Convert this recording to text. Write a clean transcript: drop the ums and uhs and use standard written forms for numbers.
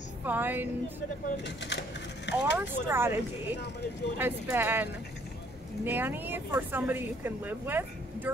Find our strategy has been nanny for somebody you can live with.